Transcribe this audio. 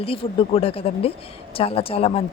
Healthy food కూడా కదండి, చాలా చాలా మంచి.